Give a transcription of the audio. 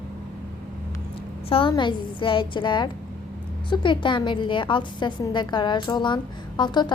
Salam əziz izləyicilər. Super təmirli, alt hissəsində qarajı olan 6 otaqlı.